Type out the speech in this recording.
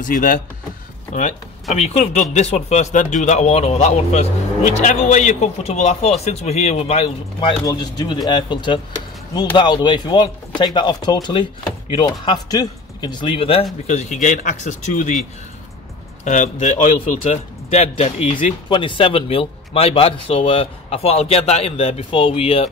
See there. All right. I mean, you could have done this one first, then do that one, or that one first. Whichever way you're comfortable. I thought since we're here, we might as well just do the air filter. Move that out of the way if you want. Take that off totally. You don't have to. You can just leave it there because you can gain access to the oil filter dead easy. 27 mil, my bad. So I thought I'll get that in there before we